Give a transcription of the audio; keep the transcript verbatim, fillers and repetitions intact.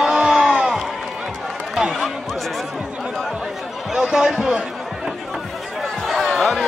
Allez, encore un peu. Allez.